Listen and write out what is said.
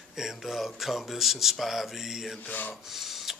And Cumbest and Spivey and.